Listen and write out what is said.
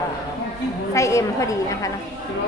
ไซส์ M พอดีนะคะเนาะ